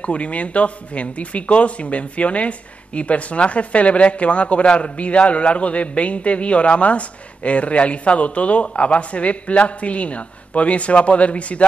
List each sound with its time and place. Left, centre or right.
0.0 s a man's voice: left